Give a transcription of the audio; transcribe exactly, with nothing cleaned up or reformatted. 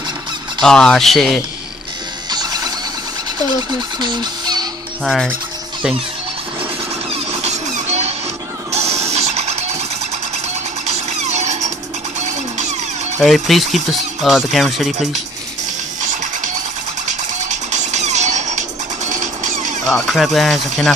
Ah, shit. Better luck next time. Alright, thanks. Alright, please keep this, uh, the camera steady, please. Ah, oh, crap, guys, I cannot.